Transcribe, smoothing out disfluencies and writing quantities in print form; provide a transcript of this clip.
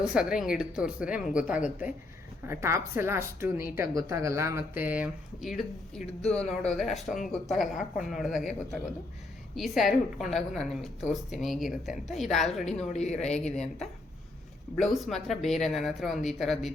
Blouse ಆದರೆ ಹಿಂಗೆ ಹಿಡಿದು ತೋರಿಸಿದ್ರೆ ನಿಮ್ಗೆ ಗೊತ್ತಾಗುತ್ತೆ. ಟಾಪ್ಸ್ ಎಲ್ಲ ಅಷ್ಟು ನೀಟಾಗಿ ಗೊತ್ತಾಗಲ್ಲ, ಮತ್ತು ಹಿಡ್ದು ನೋಡೋದ್ರೆ ಅಷ್ಟೊಂದು ಗೊತ್ತಾಗಲ್ಲ, ಹಾಕ್ಕೊಂಡು ನೋಡಿದಾಗೆ ಗೊತ್ತಾಗೋದು. ಈ ಸ್ಯಾರಿ ಉಟ್ಕೊಂಡಾಗೂ ನಾನು ನಿಮಗೆ ತೋರಿಸ್ತೀನಿ ಹೇಗಿರುತ್ತೆ ಅಂತ. ಇದು ಆಲ್ರೆಡಿ ನೋಡಿದ್ದೀರ ಹೇಗಿದೆ ಅಂತ. ಬ್ಲೌಸ್ ಮಾತ್ರ ಬೇರೆ, ನನ್ನ ಹತ್ರ ಒಂದು ಈ ಥರದ್ದು.